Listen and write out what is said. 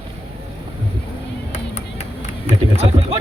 గట్టిగా చప్పట్లు.